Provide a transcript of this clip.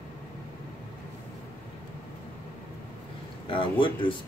Now I would do